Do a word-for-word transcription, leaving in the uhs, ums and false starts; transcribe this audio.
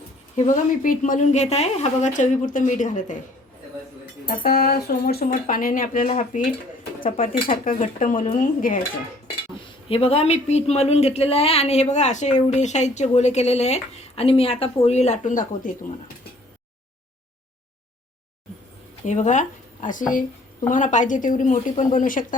हे बघा, मी पीठ मलून घेत आहे. हा बघा, चवीपुरतं मीठ घालत आहे. आता सोमट सोमट पाण्याने आपल्याला हा पीठ चपातीसारखा घट्ट मलून घ्यायचा आहे. हे बघा, मी पीठ मलून घेतलेलं आहे आणि हे बघा, असे एवढे साईजचे गोले केलेले आहेत आणि मी आता पोळी लाटून दाखवते तुम्हाला. हे बघा, अशी तुम्हाला पाहिजे तेवढी मोठी पण बनवू शकता.